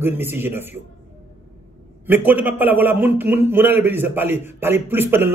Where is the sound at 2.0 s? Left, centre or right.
Centre.